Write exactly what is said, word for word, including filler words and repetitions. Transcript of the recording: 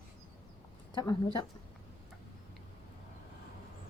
จับอ่ะหนูจับ